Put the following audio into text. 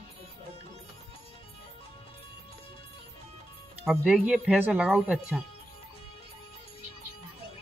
अब देखिए फिर से लगाओ तो अच्छा।